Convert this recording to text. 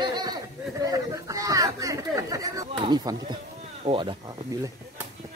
Ini Ivan kita. Oh, ada Habil.